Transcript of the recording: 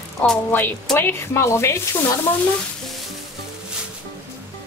Pleh, malo veću, normalno.